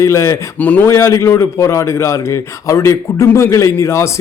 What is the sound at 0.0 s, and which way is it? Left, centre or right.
Speech, left.